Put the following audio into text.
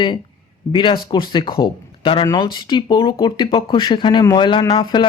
বিরাজ করছে ক্ষোভ। তারা নলছিটি পৌর কর্তৃপক্ষ সেখানে ময়লা না ফেলার।